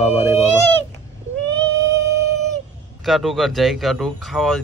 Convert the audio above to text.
বাবা রে বাবা, কাটুক আর যাই কাটুক, খাওয়া।